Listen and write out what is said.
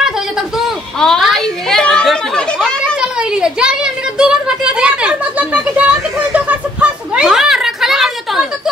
हो जतन तू। आई हे। देख लो। हम चल गइली है जाई हमने के दू बार बतिया दे। मतलब ना कि जवाब के कोई तो से फंस गई। हां, रखले बाड़ जतन। तो।